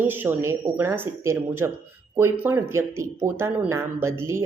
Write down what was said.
1969 મુજબ કોઈપણ વ્યક્તિ પોતાનું નામ બદલી.